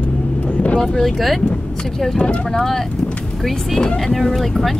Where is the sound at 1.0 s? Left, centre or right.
Centre.